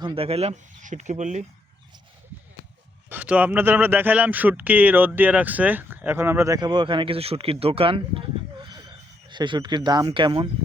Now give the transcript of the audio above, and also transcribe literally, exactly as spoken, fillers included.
এখন দেখাইলাম শুটকি পল্লী। তো আপনাদের আমরা দেখাইলাম শুটকি রোদ দিয়ে রাখছে। এখন আমরা দেখাবো এখানে কিছু শুটকির দোকান, সেই শুটকির দাম কেমন।